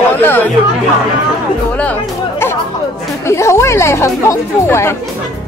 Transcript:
罗勒，罗勒，哎，你的味蕾很丰富哎。